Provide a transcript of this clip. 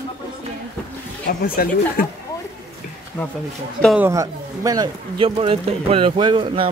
Ah, pues salud. No, pues todos. Bueno, yo por el juego nada.